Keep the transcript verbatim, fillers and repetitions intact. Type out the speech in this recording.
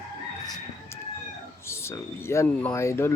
So yan mga idol.